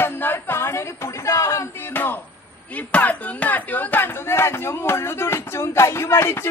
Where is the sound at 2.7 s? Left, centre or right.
Centre.